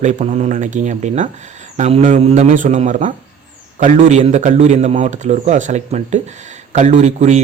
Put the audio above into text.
Apply பண்ணணும்னு நினைக்கிங்க அப்படின்னா, நான் முன்னமே சொன்ன மாதிரி தான், கல்லூரி எந்த கல்லூரி எந்த மாவட்டத்தில் இருக்கோ அதை செலக்ட் பண்ணிட்டு கல்லூரி குறியீடு.